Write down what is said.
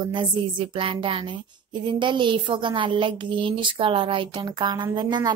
സീസി plant ആണ്. ഇതിന്റെ ലീഫൊക്കെ നല്ല ഗ്രീനിഷ് കളറായിട്ടാണ്, കാണാൻ തന്നെ.